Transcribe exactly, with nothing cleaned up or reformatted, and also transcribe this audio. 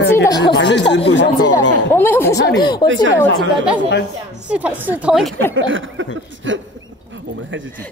记得，我记得，我记得，我没有不想，我记得，我记得，但是是他是同一个人。我们开始紧。